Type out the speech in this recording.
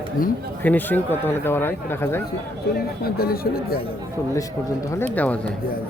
Finishing কত হলে দেওয়া রাখা যায়? 40-45 হলে দেওয়া যাবে। 40 পর্যন্ত হলে দেওয়া যায়। দেওয়া যাবে।